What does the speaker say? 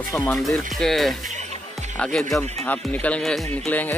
दोस्तों मंदिर के आगे जब आप निकलेंगे।